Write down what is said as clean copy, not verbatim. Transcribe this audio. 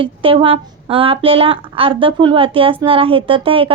तेव्हा आपल्याला अर्ध फुलवाती असणार आहे, तर त्या एका.